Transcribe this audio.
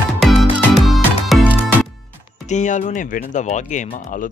ඉතින් යාළුවනේ වෙනදා වගේම අලුත්.